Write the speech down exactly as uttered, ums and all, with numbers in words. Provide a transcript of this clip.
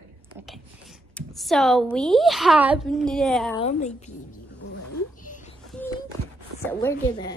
Okay. So we have now my baby boy. So we're gonna.